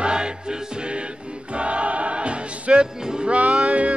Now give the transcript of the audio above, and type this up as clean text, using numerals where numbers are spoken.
Like to sit and cry. Sit and cry.